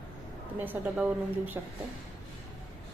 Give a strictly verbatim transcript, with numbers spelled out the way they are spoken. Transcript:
तुम्ही असा डबा बनवून देऊ शकता.